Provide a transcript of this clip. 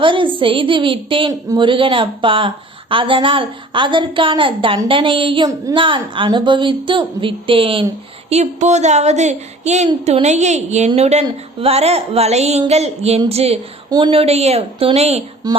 தவறு செய்துவிட்டேன் முருகனப்பா. அதனால் அதற்கான தண்டனையையும் நான் அனுபவித்து விட்டேன். இப்போதாவது என் துணையை என்னுடன் வர வளையுங்கள் என்று உன்னுடைய துணை.